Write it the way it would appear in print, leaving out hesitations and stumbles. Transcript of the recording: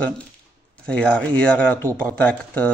They are here to protect